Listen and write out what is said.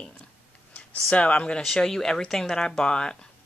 So I'm going to show you everything that I bought.